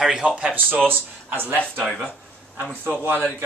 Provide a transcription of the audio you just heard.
Peri hot pepper sauce as leftover, and we thought, why let it go?